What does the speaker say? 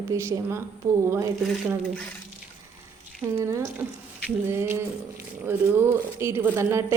പീശയമ്മ പൂവായിട്ട് നിൽക്കണത്. അങ്ങനെ ഒരു 20 എണ്ണ.